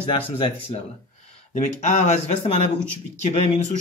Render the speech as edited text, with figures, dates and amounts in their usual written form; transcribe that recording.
Darsimizda aytdik sizlar bilan. Demak, a vazifasida mana bu 3 2b minus 3.